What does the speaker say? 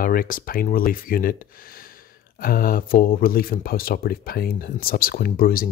Pain Relief Unit for relief and post-operative pain and subsequent bruising.